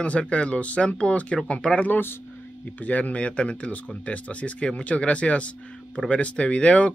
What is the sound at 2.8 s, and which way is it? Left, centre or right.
Speech, left.